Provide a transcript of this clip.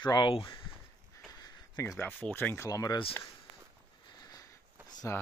Stroll. I think it's about 14 kilometres. So.